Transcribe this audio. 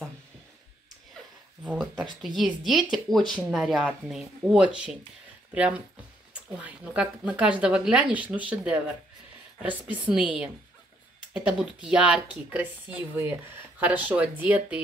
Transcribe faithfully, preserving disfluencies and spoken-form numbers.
Вот, так что есть дети очень нарядные, очень. Прям, ой, ну как на каждого глянешь, ну шедевр. Расписные. Это будут яркие, красивые, хорошо одетые.